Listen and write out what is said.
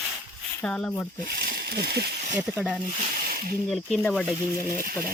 చాలా పడతాయి ఎతకడానికి గింజలు, కింద పడ్డ గింజలు ఎతకడానికి.